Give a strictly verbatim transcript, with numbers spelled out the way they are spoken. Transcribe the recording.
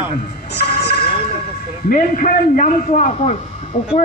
ᱢᱮᱱᱠᱷᱟᱱ ᱧᱟᱢ ᱠᱚᱣᱟ ᱚᱠᱚᱭ ᱚᱠᱚᱭ।